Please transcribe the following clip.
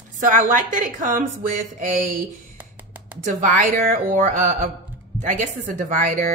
So I like that it comes with a divider, or I guess it's a divider.